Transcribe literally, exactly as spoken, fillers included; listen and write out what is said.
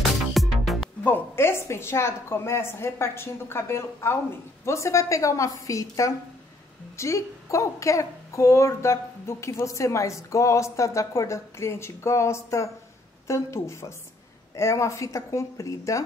Bom, esse penteado começa repartindo o cabelo ao meio. Você vai pegar uma fita de qualquer cor da, do que você mais gosta, da cor da cliente gosta, tantufas. É uma fita comprida.